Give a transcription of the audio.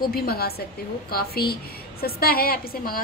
भी मंगा सकते हो, काफ़ी सस्ता है, आप इसे मंगा।